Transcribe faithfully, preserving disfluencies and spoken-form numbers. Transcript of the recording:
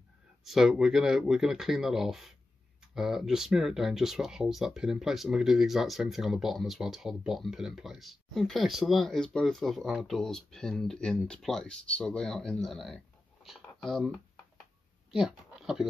So we're gonna we're gonna clean that off. Uh, just smear it down just so it holds that pin in place. And we're gonna do the exact same thing on the bottom as well to hold the bottom pin in place. Okay, so that is both of our doors pinned into place. So they are in there now. Um, yeah, happy with